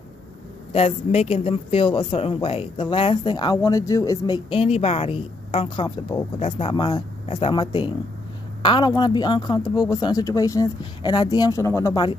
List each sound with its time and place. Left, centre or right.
0.7 s a woman's voice: left